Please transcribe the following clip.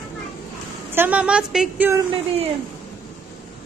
Tamam at, bekliyorum bebeğim.